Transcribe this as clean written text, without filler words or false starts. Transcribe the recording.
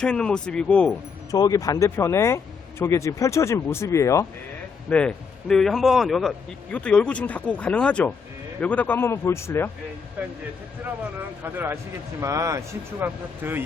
있는 모습이고 저기 반대편에 저게 지금 펼쳐진 모습이에요. 네. 근데 여기 한번 여기가 이것도 열고 지금 닫고 가능하죠? 네. 열고 닫고 한 번만 보여주실래요? 네, 일단 이제 테트라바는 다들 아시겠지만 신축 아파트.